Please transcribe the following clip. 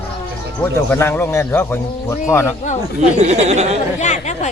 โอ้เจ้าก็นั่งลงแน่เด้อข่อยปวดคอเนาะ เว้าข่อยญาตินะข่อย